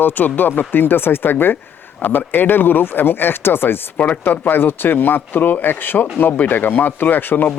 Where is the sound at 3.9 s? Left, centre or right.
Left.